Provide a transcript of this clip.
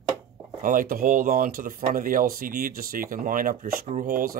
I like to hold on to the front of the LCD just so you can line up your screw holes.